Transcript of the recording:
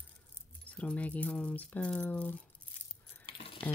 This little Maggie Holmes bow.